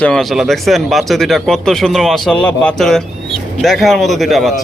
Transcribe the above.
মাশাআল্লাহ, দেখছেন বাচ্চা দুইটা কত সুন্দর মাশাআল্লাহ, বাচ্চা দেখার মতো দুইটা বাচ্চা।